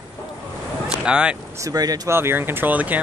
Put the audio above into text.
Alright, Super AJ12, you're in control of the camera.